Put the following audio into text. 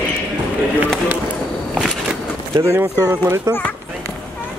¿Ya tenemos todas las maletas?